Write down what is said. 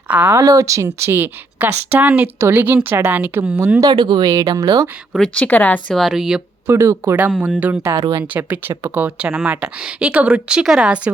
ఆలోచించి కష్టాన్ని తొలగించడానికి ముందడుగు వేయడంలో వృశ్చిక రాశి వారు ఎప్పుడూ కూడా ముందుంటారు అని చెప్పి చెప్పుకోవచ్చు అన్నమాట. ఇక వృశ్చిక రాశి.